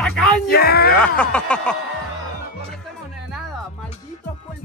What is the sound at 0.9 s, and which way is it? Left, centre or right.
Music, centre.